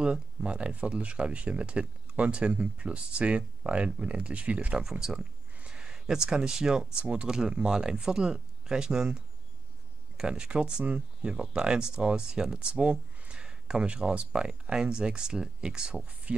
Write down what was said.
Mal ein Viertel schreibe ich hier mit hin und hinten plus c, weil unendlich viele Stammfunktionen. Jetzt kann ich hier 2 Drittel mal ein Viertel rechnen, kann ich kürzen, hier wird eine 1 draus, hier eine 2, komme ich raus bei 1 Sechstel x hoch 4.